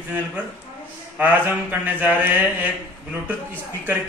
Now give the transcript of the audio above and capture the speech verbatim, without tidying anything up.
Channel पर। आज हम करने जा रहे हैं एक ब्लूटूथ स्पीकर।